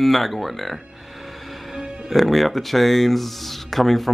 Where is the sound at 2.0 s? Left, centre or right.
Centre.